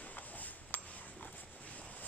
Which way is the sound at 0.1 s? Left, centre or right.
Left.